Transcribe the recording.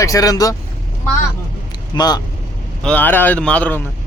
അക്ഷരം എന്തുവാ? മാ. ആരാ ഇത് മാ തുടങ്ങുന്നത്?